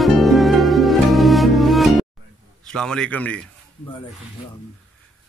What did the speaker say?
السلام علیکم جی۔ وعلیکم السلام۔